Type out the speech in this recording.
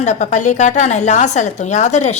അപ്പോൾ പള്ളിക്കാട്ടാണ് എല്ലാ സ്ഥലത്തും, യാതൊരു.